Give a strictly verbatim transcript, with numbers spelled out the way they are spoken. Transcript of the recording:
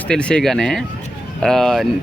తెలిసేగానే. ఆ,